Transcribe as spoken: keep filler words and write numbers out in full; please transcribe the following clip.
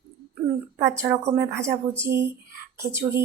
পাঁচ ছ রকমের ভাজাভুজি, খিচুড়ি।